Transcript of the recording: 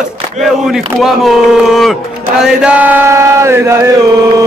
Meu único amor. Dale, dale, dale, oh.